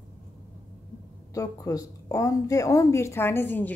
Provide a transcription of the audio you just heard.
9, 10 ve 11 tane zincir.